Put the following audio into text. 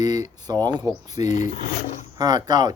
26459